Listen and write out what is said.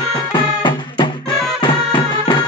(no speech)